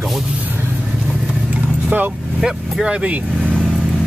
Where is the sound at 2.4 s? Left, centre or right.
Centre.